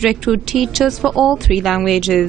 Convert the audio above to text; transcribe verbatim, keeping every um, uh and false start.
Recruit teachers for all three languages.